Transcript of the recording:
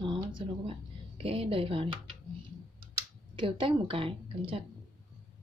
Đó, sau đó các bạn kẽ đẩy vào này, kêu tách một cái, cắm chặt.